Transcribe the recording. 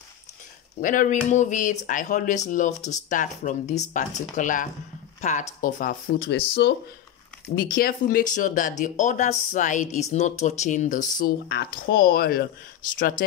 I'm going to remove it. I always love to start from this particular part of our footwear, so be careful, make sure that the other side is not touching the sole at all.